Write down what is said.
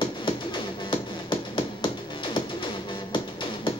(no speech)